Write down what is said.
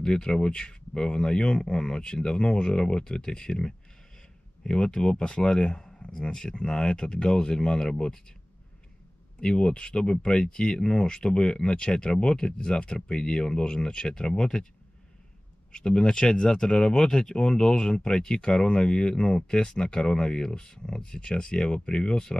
Дает рабочих в наем, он очень давно уже работает в этой фирме. И вот его послали, значит, на этот Гаузельман работать. И вот, чтобы пройти, ну, чтобы начать работать, завтра, по идее, он должен начать работать. Чтобы начать завтра работать, он должен пройти коронавирус, ну, тест на коронавирус. Вот сейчас я его привез.